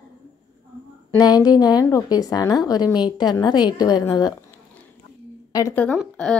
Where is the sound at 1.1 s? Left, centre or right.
Left.